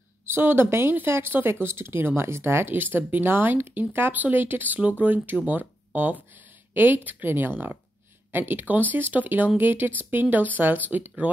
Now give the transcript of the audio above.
So the main facts of acoustic neuroma is that it's a benign encapsulated slow-growing tumor of 8th cranial nerve, and it consists of elongated spindle cells with